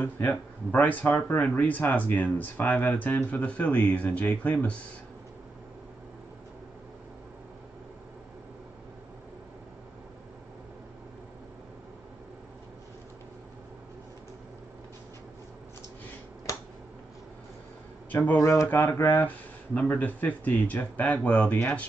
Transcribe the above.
Yep. Bryce Harper and Rhys Hoskins, 5 out of 10 for the Phillies and Jay Clemus. Jumbo Relic autograph, number to 50, Jeff Bagwell, the